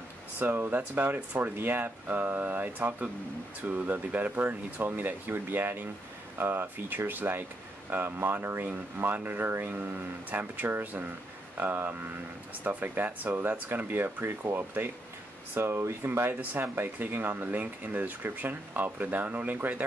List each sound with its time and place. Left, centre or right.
0.7 s speech: right
15.5 s speech: right
16.3 s speech: right